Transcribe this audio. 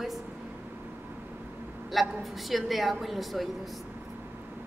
La confusión de agua en los oídos.